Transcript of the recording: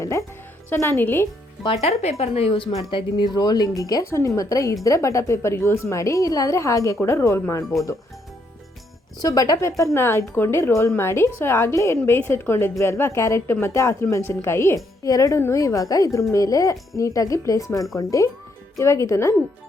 So ನಾನಿಲ್ಲಿ butter ಪೇಪರ್ನ use ಮಾಡ್ತಾಯಿದ್ದೀನಿ ರೋಲಿಂಗಿಗೆ. ಸೊ ನಿಮ್ಮ ಹತ್ರ ಇದ್ದರೆ butter paper use ಮಾಡಿ, ಇಲ್ಲಾಂದರೆ ಹಾಗೆ ಕೂಡ ರೋಲ್ ಮಾಡ್ಬೋದು. ಸೊ ಬಟರ್ ಪೇಪರ್ನ ಇಟ್ಕೊಂಡು ರೋಲ್ ಮಾಡಿ. ಸೊ ಆಗಲೇ ಏನು ಬೇಯಿಸಿಟ್ಕೊಂಡಿದ್ವಿ ಅಲ್ವಾ ಕ್ಯಾರೆಟ್ ಮತ್ತು ಹಸಿರು ಮೆಣಸಿನ್ಕಾಯಿ, ಎರಡನ್ನೂ ಇವಾಗ ಇದ್ರ ಮೇಲೆ ನೀಟಾಗಿ ಪ್ಲೇಸ್ ಮಾಡ್ಕೊಂಡು ಇವಾಗ ಇದನ್ನು.